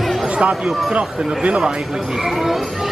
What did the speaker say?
Dan staat hij op kracht en dat willen we eigenlijk niet.